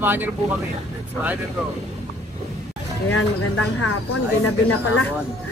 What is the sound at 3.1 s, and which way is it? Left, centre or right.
Speech, left.